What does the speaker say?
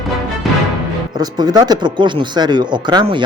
Розповідати про кожну серію окремо я